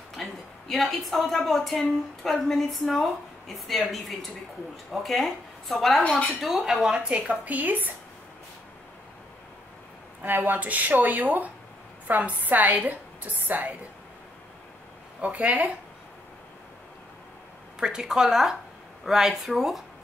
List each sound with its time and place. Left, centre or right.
0.1 s a woman's voice: centre; by 7.9 s right
10.2 s a woman's voice: right
15.2 s a woman's voice: right
17.7 s speech: centre